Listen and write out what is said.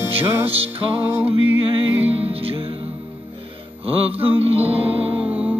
Just call me angel of the morning.